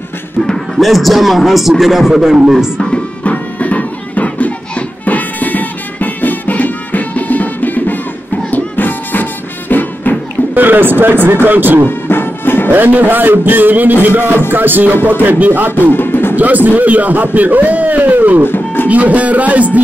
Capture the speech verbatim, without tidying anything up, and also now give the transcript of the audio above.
Let's jam our hands together for them, please. Respect the country. Anyhow it be, even if you don't have cash in your pocket, be happy. Just the way you are happy. Oh, you harass the.